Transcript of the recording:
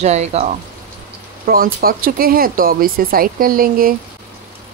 जाएगा। प्रॉन्स पक चुके हैं तो अब इसे साइड कर लेंगे।